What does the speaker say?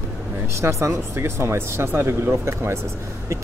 Hech narsani ustiga solmaysiz, hech narsani регулировка qilmaysiz.